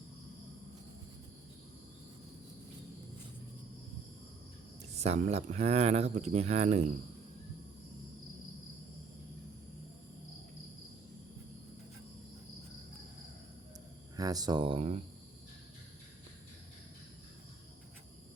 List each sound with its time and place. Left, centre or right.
4.9 s speech: right
14.2 s speech: centre